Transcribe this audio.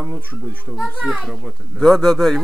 Лучше будет, чтобы свет работать. Да.